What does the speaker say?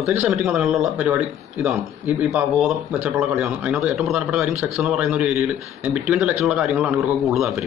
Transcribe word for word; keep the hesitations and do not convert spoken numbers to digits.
പ്രത്യേകിച്ച് സെമിറ്റിക് മതങ്ങളിലുള്ള പരിപാടി ഇതാണ്. ഈ ഈ പാപബോധം വെച്ചിട്ടുള്ള കളിയാണ്. അതിനകത്ത് ഏറ്റവും പ്രധാനപ്പെട്ട കാര്യം സെക്സ് എന്ന് പറയുന്ന ഒരു ഏരിയയിൽ ബിറ്റ്വീൻ the ലെഗ്സിലുള്ള കാര്യങ്ങളാണ് ഇവർക്ക് കൂടുതൽ താല്പര്യം.